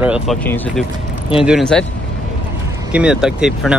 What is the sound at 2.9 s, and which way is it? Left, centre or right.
Speech, centre.